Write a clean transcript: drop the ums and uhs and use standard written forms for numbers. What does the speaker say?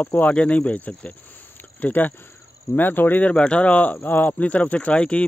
आपको आगे नहीं भेज सकते, ठीक है। मैं थोड़ी देर बैठा रहा, अपनी तरफ से ट्राई की।